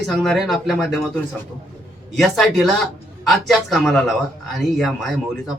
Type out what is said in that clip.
सांगणार आहे आणि आपल्या माध्यमातून सांगतो, SITला आजच्याच कामाला लावा आणि या माय माऊलीचा.